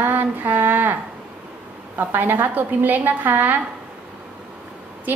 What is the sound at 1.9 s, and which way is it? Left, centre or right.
A woman's voice, right.